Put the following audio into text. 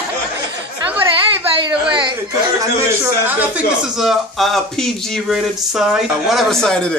I'm putting everybody to work. And make sure, I think this is a PG rated site, whatever side it